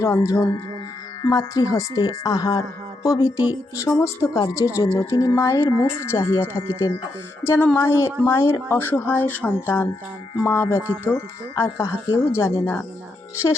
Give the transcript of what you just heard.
রন্ধন, মাতৃহস্তে আহার প্রভৃতি সমস্ত কার্যের জন্য তিনি মায়ের মুখ চাহিয়া থাকিতেন, যেন মায়ের অসহায় সন্তান মা ব্যতীত আর কাহাকেও জানে না। সে।